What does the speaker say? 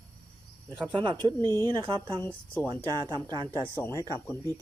นะครับสำหรับชุดนี้นะครับทางสวนจะทำการจัดส่งให้กับคุณพี่